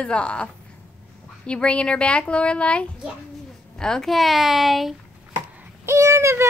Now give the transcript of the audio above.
Off. You bringing her back, Lorelai? Yeah. Okay. Annabelle.